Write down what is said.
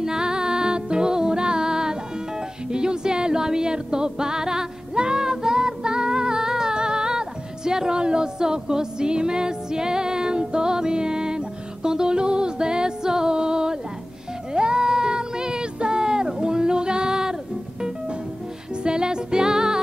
Natural y un cielo abierto para la verdad. Cierro los ojos y me siento bien con tu luz de sol en mi ser, un lugar celestial.